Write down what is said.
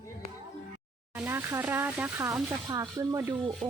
นาคราชนะคะอ้อมจะพาขึ้นมาดู